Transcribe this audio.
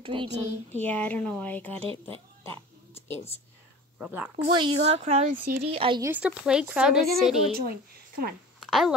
3D. Yeah, I don't know why I got it, but that is Roblox. Wait, you got Crowded City? I used to play Crowded City. Go join. Come on. I